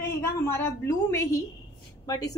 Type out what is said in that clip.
रहेगा हमारा ब्लू में ही, बट इसमें।